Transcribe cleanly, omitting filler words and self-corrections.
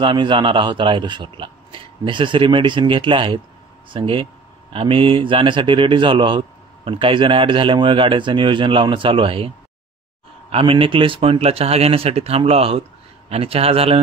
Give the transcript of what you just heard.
आम्ही जाणार आहोत रायरेश्वरला. नेसेसरी मेडिसिन घेतल्या आहेत संगे. आम्ही जाण्यासाठी रेडी झालो आहोत, पण काही जण ॲड झाल्यामुळे गाड्याचं नियोजन लावणं चालू आहे. आम्ही नेकलेस पॉईंटला चहा घेण्यासाठी थांबलो आहोत आणि चहा झाल्यानंतर.